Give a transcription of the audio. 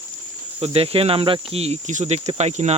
তো দেখেন আমরা কি কিছু দেখতে পাই কি না।